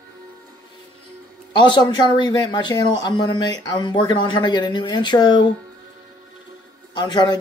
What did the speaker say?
Also, I'm trying to revamp my channel. I'm working on trying to get a new intro. I'm trying to